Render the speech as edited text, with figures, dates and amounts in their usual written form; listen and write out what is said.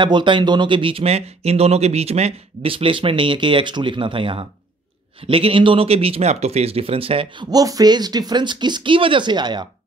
बोलता इन दोनों के बीच में, इन दोनों के बीच में डिस्प्लेसमेंट नहीं है, KX2 लिखना था यहां, लेकिन इन दोनों के बीच में अब तो फेज डिफरेंस है। वो फेज डिफरेंस किसकी वजह से आया?